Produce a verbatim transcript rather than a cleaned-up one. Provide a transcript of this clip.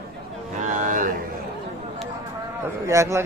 এক লাখ।